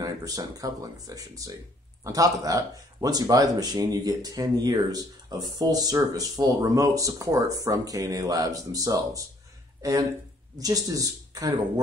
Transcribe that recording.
99% coupling efficiency. On top of that, once you buy the machine, you get 10 years of full service, full remote support from KNALabs themselves. And just as kind of a